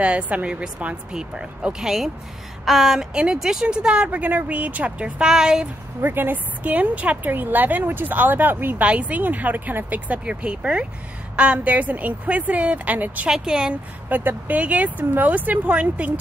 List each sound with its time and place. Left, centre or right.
0.0 s speech: right
1.1 s a woman's voice: centre
4.1 s speech: right
5.2 s speech: centre
5.9 s speech: right
6.6 s speech: right
8.8 s speech: right
10.2 s speech: right
13.3 s speech: centre
14.0 s speech: right